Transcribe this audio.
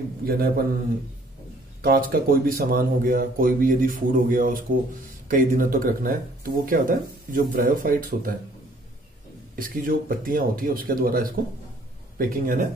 यानी अपन कांच का कोई भी सामान हो गया, कोई भी यदि फूड हो गया, उसको कई दिनों तक रखना है, तो वो क्या होता है, जो ब्रायोफाइट्स होता है, इसकी जो पत्तियां होती है उसके द्वारा इसको पैकिंग यानी।